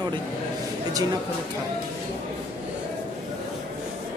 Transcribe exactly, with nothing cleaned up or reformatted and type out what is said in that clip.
Regina Polotai.